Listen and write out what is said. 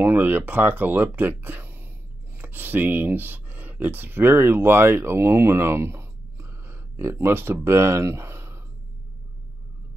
One of the apocalyptic scenes. It's very light aluminum. It must have been.